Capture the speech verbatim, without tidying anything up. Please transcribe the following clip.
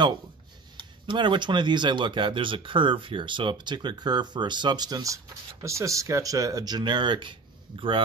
Now, no matter which one of these I look at, there's a curve here. So a particular curve for a substance. Let's just sketch a, a generic graph.